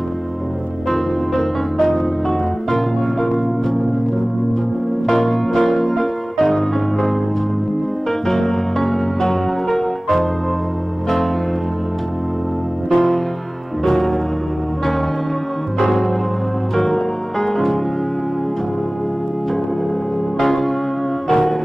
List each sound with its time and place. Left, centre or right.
0.8 s music: centre
5.0 s music: centre
8.3 s music: centre
12.9 s music: centre
15.8 s organ: centre
16.7 s music: centre
20.3 s music: centre